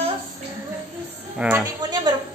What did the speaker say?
Nah. Honeymoonnya.